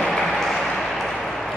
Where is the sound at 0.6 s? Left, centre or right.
Centre.